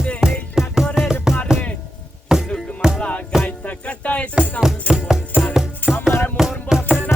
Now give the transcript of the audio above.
এই সাগরের পারে, ঝিনুক মালা গাইথা কাটাই দিতাম জীবন তারে। আমার মন বসে না।